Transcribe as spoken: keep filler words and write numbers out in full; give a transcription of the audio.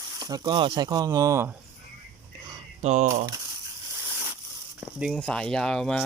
แล้วก็ใช้ข้องอ ต่อ ดึงสายยาวมา